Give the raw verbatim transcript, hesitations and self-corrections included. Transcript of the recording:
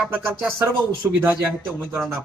प्रकारच्या सर्व सुविधा ज्या आहेत त्या उमेदवारांना.